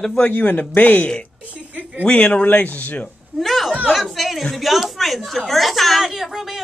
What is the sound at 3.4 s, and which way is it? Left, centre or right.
A woman's voice, centre.